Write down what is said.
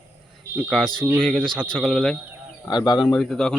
কাজ শুরু হয়ে গেছে সাত সকালবেলায়। আর বাগান বাড়িতে তো এখন।